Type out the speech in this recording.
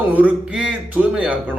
உருக்கி தூய்மையாக்கணும்.